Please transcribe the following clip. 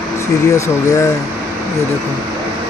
Serious हो गया है। ये देखो।